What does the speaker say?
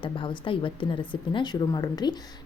ಭಾವಿಸ್ತಾ ಇವತ್ತಿನ ರೆಸಿಪಿನ ಶುರು ಮಾಡೋಣ್ರಿ.